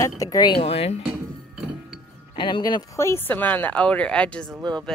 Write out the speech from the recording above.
That's the gray one. And I'm going to place them on the outer edges a little bit.